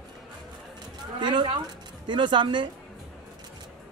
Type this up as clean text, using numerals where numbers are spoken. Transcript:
तीनों तीनों सामने।